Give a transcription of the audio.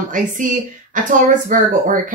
I see a Taurus, Virgo, or a